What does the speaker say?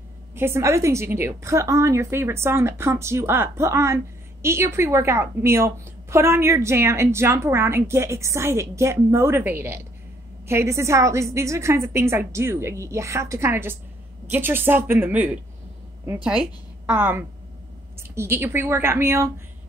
Okay, some other things you can do. Put on your favorite song that pumps you up. Eat your pre-workout meal, put on your jam and jump around and get excited, get motivated. Okay, these are the kinds of things I do. You have to kind of just get yourself in the mood. Okay, you get your pre-workout meal.